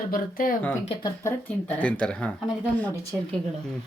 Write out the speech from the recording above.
ಬರುತ್ತೆ, ಉಪ್ಪಿನಕಾಯಿ ತರ್ತಾರೆ, ತಿಂತಾರೆ. ತಿಂತಾರೆ, ಹಾಂ. ಆಮೇಲೆ ಇದೊಂದು ನೋಡಿ, ಚರ್ಗಿಗಳು.